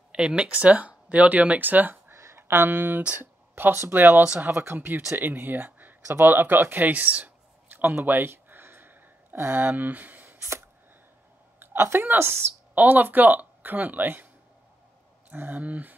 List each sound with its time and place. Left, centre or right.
0.1 s speech: centre
4.2 s speech: centre
4.5 s speech: right
7.9 s a sound: right
11.6 s a woman's voice: right
12.7 s speech: right